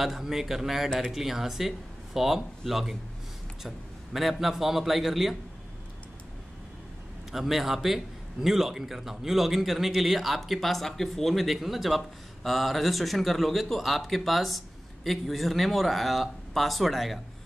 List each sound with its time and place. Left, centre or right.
0.0 s a man's voice: centre
7.3 s a man's voice: centre